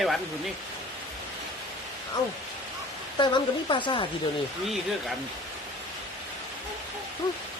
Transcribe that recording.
หวันพุ่นนี่ เอ้า ไต้หวันก็มีป่าช้าติเดี๋ยวนี้ มีคือกัน